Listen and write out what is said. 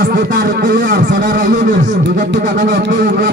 Ditarik keluar saudara Yunus digantikan nomor punggung.